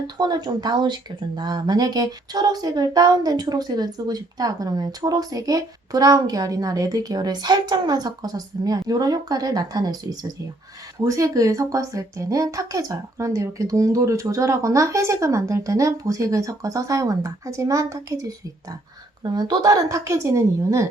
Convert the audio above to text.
톤을 좀 다운시켜준다. 만약에 초록색을 다운된 초록색을 쓰고 싶다. 그러면 초록색에 브라운 계열이나 레드 계열을 살짝만 섞어서 쓰면 이런 효과를 나타낼 수 있으세요. 보색을 섞었을 때는 탁해져요. 그런데 이렇게 농도를 조절하거나 회색을 만들 때는 보색을 섞어서 사용한다. 하지만 탁해질 수 있다. 그러면 또 다른 탁해지는 이유는